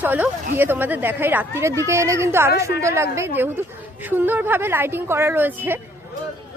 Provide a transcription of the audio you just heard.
চলো গিয়ে তোমাদের দেখাই। রাত্রিরের দিকে এলে কিন্তু আরো সুন্দর লাগবে, যেহেতু সুন্দরভাবে লাইটিং করা রয়েছে।